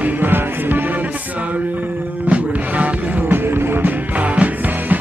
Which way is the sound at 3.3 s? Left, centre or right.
Right.